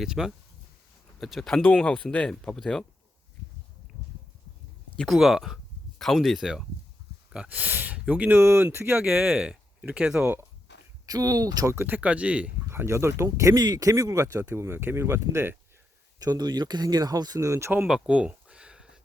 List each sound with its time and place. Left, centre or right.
0.0 s speech: centre
5.0 s speech: centre
7.3 s speech: centre
8.4 s speech: right
9.0 s speech: centre
11.0 s speech: right
11.7 s speech: right
11.9 s speech: centre
12.7 s speech: right
14.4 s speech: right
16.1 s speech: right
17.8 s a sound: centre